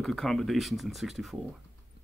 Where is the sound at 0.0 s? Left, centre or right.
Centre.